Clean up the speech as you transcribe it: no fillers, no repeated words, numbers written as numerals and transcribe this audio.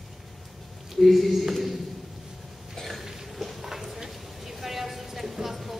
Please be seated. Chief Petty Officer Second Class Cole.